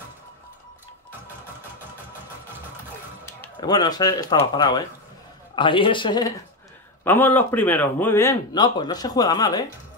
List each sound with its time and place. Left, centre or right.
3.3 s a man's voice: centre